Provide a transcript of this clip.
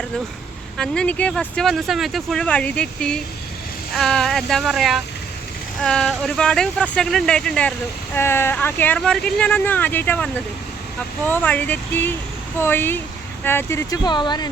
അന്ന് എനിക്ക് ഫസ്റ്റ് വന്ന സമയത്ത് ഫുൾ വഴി തെറ്റി, എന്താ പറയുക, ഒരുപാട് പ്രശ്നങ്ങൾ ഉണ്ടായിട്ടുണ്ടായിരുന്നു. ആ KR മാർക്കറ്റിൽ ഞാൻ അന്ന് ആദ്യമായിട്ടാണ് വന്നത്. അപ്പോൾ വഴി തെറ്റി പോയി, തിരിച്ചു പോവാൻ.